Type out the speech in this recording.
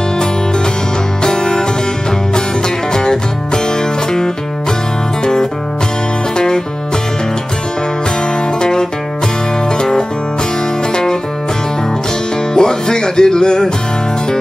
One thing I did learn.